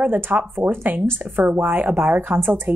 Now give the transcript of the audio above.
Are the top 4 things for why a buyer consultation.